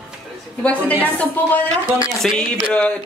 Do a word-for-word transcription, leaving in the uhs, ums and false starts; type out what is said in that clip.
Igual se te levanta un poco atrás. Sí, pero...